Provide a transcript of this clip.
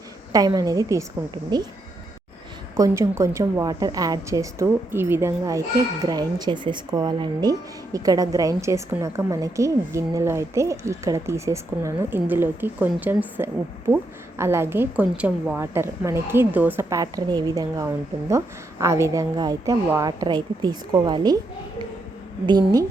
Time అనేది తీసుకుంటుంది. కొంచెం కొంచెం వాటర్ యాడ్ చేస్తూ ఈ విధంగా అయితే గ్రైండ్ చేసేసుకోవాలండి. ఇక్కడ గ్రైండ్ చేసుకున్నాక మనకి గిన్నెలో అయితే ఇక్కడ తీసేసుకున్నాను. ఇందులోకి కొంచెం ఉప్పు, అలాగే కొంచెం వాటర్, మనకి దోశ ప్యాటర్న్ ఏ విధంగా ఉంటుందో ఆ విధంగా అయితే వాటర్ అయితే తీసుకోవాలి. దీన్ని.